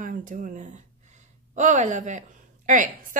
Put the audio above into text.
I'm doing it. Oh, I love it. All right, so.